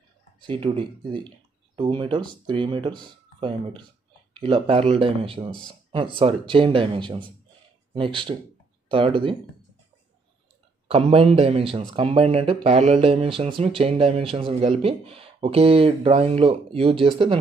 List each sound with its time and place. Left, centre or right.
0.4 s speech: centre
5.7 s a sound: centre
6.1 s speech: centre
8.3 s speech: centre
10.9 s speech: right